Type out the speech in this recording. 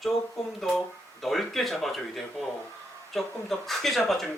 조금 더 넓게 잡아줘야 되고 조금 더 크게 잡아주는.